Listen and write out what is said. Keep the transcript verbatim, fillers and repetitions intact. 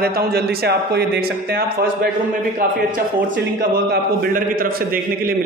देता हूँ जल्दी से आपको। ये देख सकते हैं आप, फर्स्ट बेडरूम में भी काफ़ी अच्छा फोर्थ सीलिंग का वर्क आपको बिल्डर की तरफ से देखने के लिए।